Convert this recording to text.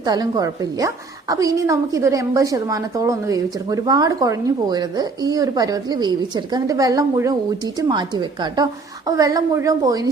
എടുത്താലും കുഴപ്പമില്ല. അപ്പോൾ ഇനി നമുക്കിതൊരു 80% ഒന്ന് വേവിച്ചെടുക്കാം. ഒരുപാട് കുഴഞ്ഞു പോകരുത്. ഈ ഒരു പരുവത്തിൽ വേവിച്ചെടുക്കുക. എന്നിട്ട് വെള്ളം മുഴുവൻ ഊറ്റിയിട്ട് മാറ്റി വെക്കാം കേട്ടോ. അപ്പോൾ വെള്ളം മുഴുവൻ പോയതിന്